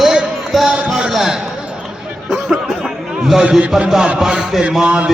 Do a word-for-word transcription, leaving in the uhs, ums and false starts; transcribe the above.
پیر پھڑ لے۔ لو جی، بندہ بن تے ماں۔